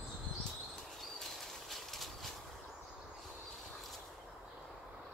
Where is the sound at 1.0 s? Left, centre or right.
Centre.